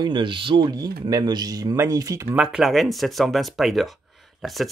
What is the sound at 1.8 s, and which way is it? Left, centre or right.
Speech, right.